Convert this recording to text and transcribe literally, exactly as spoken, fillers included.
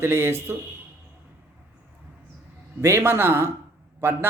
తెలియజేస్తూ, వేమన పద్నా.